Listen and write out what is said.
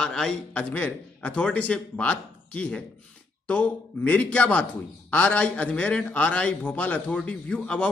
RI Ajmer authority से बात की है, तो मेरी क्या बात हुई? RI Ajmer and RI Bhopal authority view about।